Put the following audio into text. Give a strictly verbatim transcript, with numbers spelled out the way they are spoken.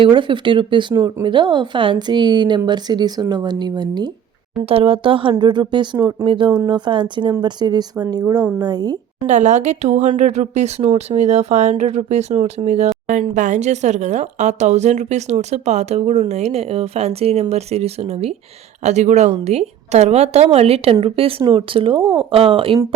ఇది కూడా fifty rupees note మీద fancy number series ఉన్నవన్నీ ఇవన్నీ. తర్వాత hundred rupees note మీద ఉన్న fancy number series అన్నీ కూడా ఉన్నాయి. అండ్ అలాగే two hundred rupees notes మీద, five hundred rupees notes మీద అండ్ బ్యాన్ చేస్తారు కదా, ఆ thousand rupees notes పాతవి కూడా ఉన్నాయి, fancy number series ఉన్నవి, అది కూడా ఉంది. తర్వాత మళ్ళీ టెన్ రూపీస్ నోట్స్లో.